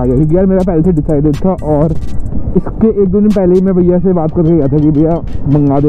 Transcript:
आ गया, क्योंकि यार मेरा पहले से डिसाइडेड था और इसके एक दो दिन पहले ही मैं भैया से बात करके गया था कि भैया मंगा।